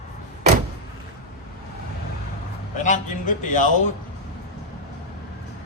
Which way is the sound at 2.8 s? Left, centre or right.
Left.